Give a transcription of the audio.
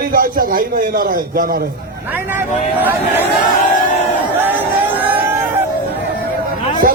जायच्या घाईनं येणार आहे, जाणार आहे.